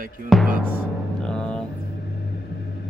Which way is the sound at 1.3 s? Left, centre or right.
Centre.